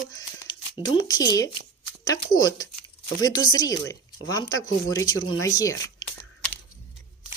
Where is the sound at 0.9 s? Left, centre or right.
Centre.